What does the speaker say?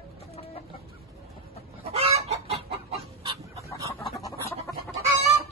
(no speech)